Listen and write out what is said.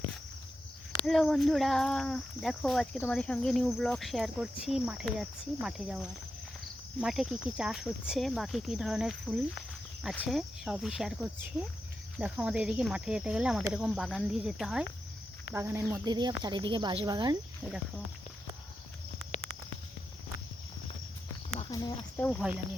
Hello বন্ধুরা, দেখো আজকে তোমাদের সঙ্গে new blog share করছি। মাঠে যাচ্ছি, মাঠে যাওয়ার মাঠে কী কী চাষ হচ্ছে বা কী কী ধরনের ফুল আছে সবই শেয়ার করছি। দেখো আমাদের এদিকে মাঠে যেতে গেলে আমাদের এরকম বাগান দিয়ে যেতে হয়। বাগানের মধ্যে দিয়ে চারিদিকে বাঁশবাগান। এই দেখো বাগানে আসতেও ভয় লাগে।